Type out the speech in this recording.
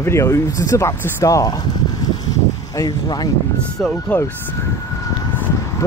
Video, it was just about to start, and he rang, he was so close.